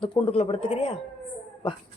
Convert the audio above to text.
இந்த கூண்டுக்குள்ளே படுத்துக்கிறியா? வா.